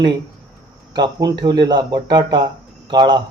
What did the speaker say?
कापून ठेवलेला बटाटा काळा.